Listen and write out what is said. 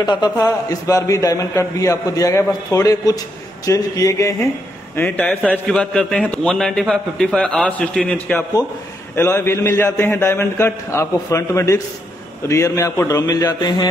आता था, इस बार भी डायमंड कट भी आपको दिया गया, बस थोड़े कुछ चेंज किए गए हैं। टायर साइज की बात करते हैं तो 195 55 R 16 inch के आपको एलॉय व्हील मिल जाते हैं डायमंड कट। आपको फ्रंट में डिस्क, रियर में आपको ड्रम मिल जाते हैं।